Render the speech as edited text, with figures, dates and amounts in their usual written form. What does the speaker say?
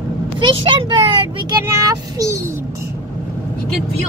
Fish and bird, we're gonna feed. You can feel.